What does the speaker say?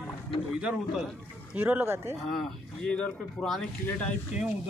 तो इधर होता है। हीरो लोग आते हैं। हाँ, ये इधर पे पुराने किले टाइप के हैं उधर।